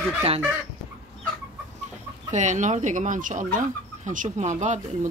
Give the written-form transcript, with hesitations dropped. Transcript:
بتاعنا. فالنهارده يا جماعة ان شاء الله هنشوف مع بعض.